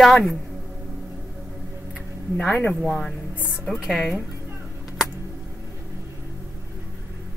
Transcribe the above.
Done. Nine of Wands. Okay.